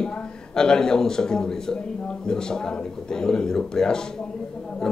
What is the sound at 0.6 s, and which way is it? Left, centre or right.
A man's voice, centre.